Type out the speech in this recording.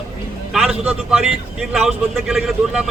काल सुद्धा दुपारी 3ला हाऊस बंद केलं गेलं, 2ला.